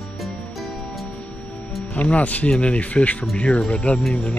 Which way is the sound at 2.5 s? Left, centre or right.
Left.